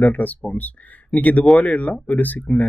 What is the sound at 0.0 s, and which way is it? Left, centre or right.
Speech, left.